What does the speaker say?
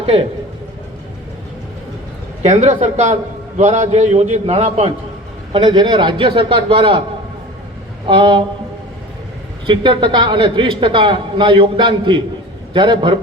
કે કેન્દ્ર સરકાર દ્વારા જે યોજિત નાણાં પંચ અને જેને રાજ્ય સરકાર દ્વારા 70% અને 30%ના યોગદાનથી જ્યારે ભરપૂર.